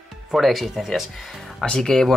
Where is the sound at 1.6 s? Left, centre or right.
Centre.